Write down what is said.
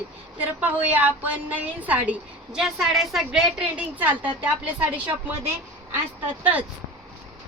तर पाहूया आपण नवीन साडी. ज्या साड्या सगळ्या ट्रेंडिंग चालतात त्या आपल्या साडी शॉपमध्ये असतातच.